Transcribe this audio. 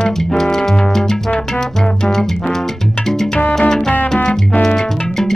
(no speech)